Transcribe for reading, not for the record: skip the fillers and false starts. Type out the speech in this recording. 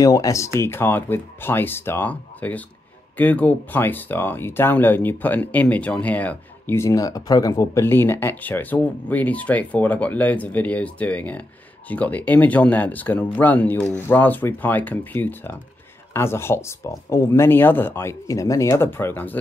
Your SD card with Pi-Star. So just Google Pi-Star, you download and you put an image on here using a program called BalenaEtcher. It's all really straightforward. I've got loads of videos doing it. So you've got the image on there that's going to run your Raspberry Pi computer as a hotspot, or many other, you know, many other programs.